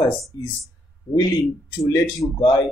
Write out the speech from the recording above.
Is willing to let you buy.